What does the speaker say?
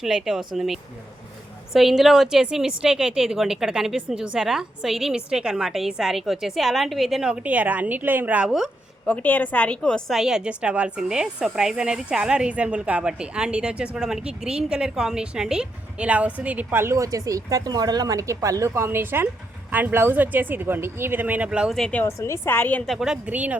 అయితే వస్తుంది మీకు. సో ఇందులో వచ్చేసి మిస్టేక్ అయితే ఇదిగోండి ఇక్కడ కనిపిస్తుంది చూసారా. సో ఇది మిస్టేక్ అనమాట ఈ శారీకి వచ్చేసి. అలాంటివి ఏదైనా ఒకటి అర, అన్నిట్లో ఏం రావు, ఒకటి అర శారీకి వస్తాయి, అడ్జస్ట్ అవ్వాల్సిందే. సో ప్రైస్ అనేది చాలా రీజనబుల్ కాబట్టి. అండ్ ఇది వచ్చేసి కూడా మనకి green colour combination అండి, ఇలా వస్తుంది. ఇది పళ్ళు వచ్చేసి ఇక్కత్ మోడల్లో మనకి పళ్ళు combination. And blouse వచ్చేసి ఇదిగోండి ఈ విధమైన బ్లౌజ్ అయితే వస్తుంది. శారీ అంతా కూడా గ్రీన్.